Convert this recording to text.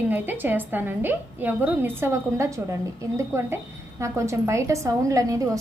అయితే చేస్తానండి. ఎవరు మిస్ అవ్వకుండా చూడండి. ఎందుకు అంటే నాకు కొంచెం బయట సౌండ్లు అనేది.